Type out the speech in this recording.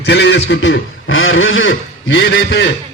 తెలియజేసుకుంటూ ఆ రోజు ఏదైతే